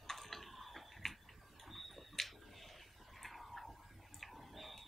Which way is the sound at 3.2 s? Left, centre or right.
Centre.